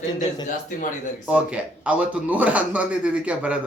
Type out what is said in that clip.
ಜಾಸ್ತಿ ಮಾಡಿದ್ದಾರೆ. ಓಕೆ, ಅವತ್ತು 111ನೇ ದಿನಕ್ಕೆ ಬರೋದು.